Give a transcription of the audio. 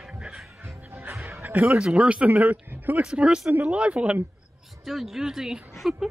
It looks worse than the live one. Still juicy.